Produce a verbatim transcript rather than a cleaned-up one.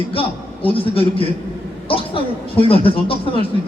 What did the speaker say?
그러니까 어느샌가 이렇게 떡상, 소위 말해서 떡상할 수 있는.